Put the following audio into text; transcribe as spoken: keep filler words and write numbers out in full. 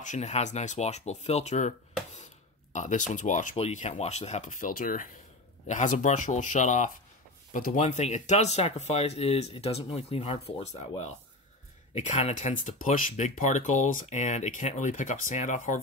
It has nice washable filter. Uh, this one's washable. You can't wash the HEPA filter. It has a brush roll shut off. But the one thing it does sacrifice is it doesn't really clean hard floors that well. It kinda tends to push big particles, and it can't really pick up sand off hard